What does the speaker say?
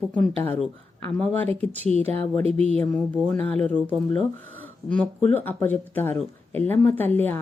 అమ్మవారికి చీర, వడిబియ్యము, బోనాలు రూపంలో మొక్కులు అప్పజెపుతారు. ఎల్లమ్మ తల్లి.